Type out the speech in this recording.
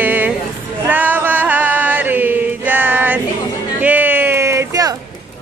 Selamat hari jadi. Yeay, siap.